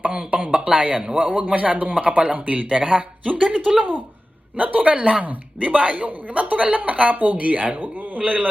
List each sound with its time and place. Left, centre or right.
0.0 s speech: right
0.5 s a woman's voice: right